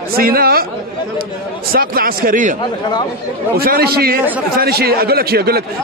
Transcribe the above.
سيناء ساقطه عسكريا. وثاني شيء أقول لك شيء، أقول لك.